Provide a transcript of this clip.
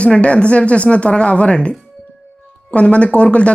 అంటే ఎంతసేపు చేసినా త్వరగా అవ్వరండి. కొంతమంది కోరికలు.